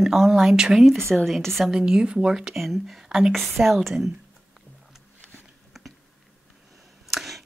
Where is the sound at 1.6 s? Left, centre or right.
Centre.